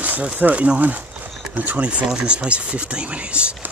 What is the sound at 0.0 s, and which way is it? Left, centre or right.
Speech, right.